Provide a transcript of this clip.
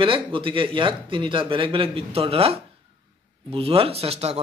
বেলেগ, গতিকে ইয়াক তিনিটা বেলেগ বেলেগ বৃত্তৰ দ্বাৰা বুজোৱাৰ চেষ্টা কৰা।